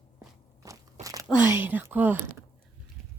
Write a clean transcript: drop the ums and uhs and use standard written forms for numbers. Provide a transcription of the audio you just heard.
Ay, nako.